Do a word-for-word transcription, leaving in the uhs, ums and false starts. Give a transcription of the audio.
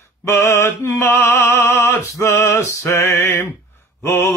But much the same, though.